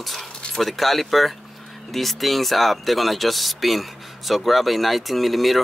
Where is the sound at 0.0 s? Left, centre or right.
Centre.